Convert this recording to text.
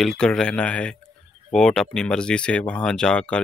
मिलकर रहना है। वोट अपनी मर्ज़ी से वहाँ जाकर।